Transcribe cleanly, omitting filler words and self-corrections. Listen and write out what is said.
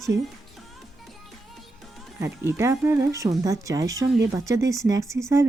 আর এটা আপনারা সন্ধ্যার চায়ের সঙ্গে বাচ্চাদের স্ন্যাক্স হিসাবে।